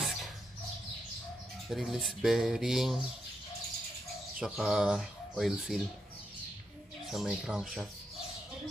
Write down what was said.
Release bearing, tsaka oil seal sa may crankshaft.